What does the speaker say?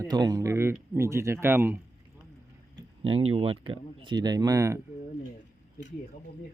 ธงหรือมีกิจกรรม หยังอยู่วัดก็สิได้มา